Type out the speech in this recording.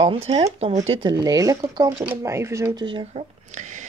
Kant heb, dan wordt dit de lelijke kant, om het maar even zo te zeggen.